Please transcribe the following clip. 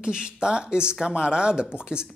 Que está esse camarada, porque